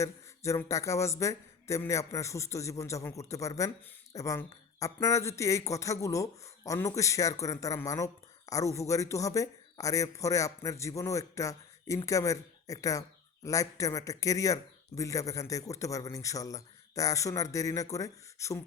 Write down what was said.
যেরকম টাকা বাঁচবে, তেমনি আপনারা সুস্থ জীবনযাপন করতে পারবেন। এবং আপনারা যদি এই কথাগুলো অন্যকে শেয়ার করেন, তারা মানব আরও উপকারিত হবে, আর এর ফলে আপনার জীবনেও একটা ইনকামের একটা লাইফ টাইম একটা career build up এখান থেকে করতে পারবেন ইনশাআল্লাহ। তাই আসুন আর দেরি না করে।